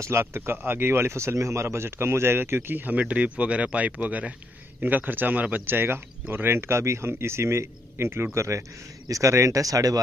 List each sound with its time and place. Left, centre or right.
0.0 s speech: right